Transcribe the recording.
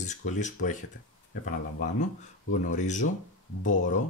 Δυσκολίες που έχετε. Επαναλαμβάνω, γνωρίζω, μπορώ.